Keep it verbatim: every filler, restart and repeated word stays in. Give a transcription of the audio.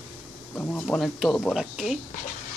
Vamos a poner todo por aquí.